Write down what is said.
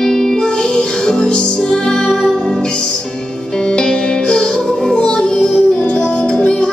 White horses, oh, will you take me?